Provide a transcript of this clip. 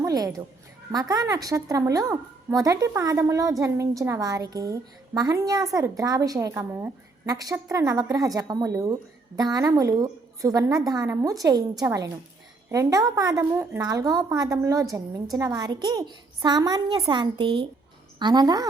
లేదు. మకా నక్షత్రములో మొదటి పాదములో జన్మించిన వారికి మహన్యాస రుద్రాభిషేకము, నక్షత్ర నవగ్రహ జపములు, దానములు, సువర్ణ దానము చేయించవలెను. రెండవ పాదము, నాలుగవ పాదంలో జన్మించిన వారికి సామాన్య శాంతి అనగా.